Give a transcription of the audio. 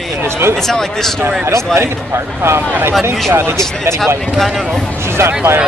In this movie. It's not like this story was like I didn't get the part. And I think unusual. It's happening kind of. She's on fire.